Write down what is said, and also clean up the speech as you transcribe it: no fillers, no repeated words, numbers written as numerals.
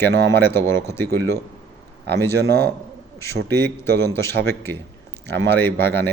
কেন আমার এত বড় ক্ষতি করলো। আমি যেন সঠিক তদন্ত সাপেক্ষে আমার এই বাগানে।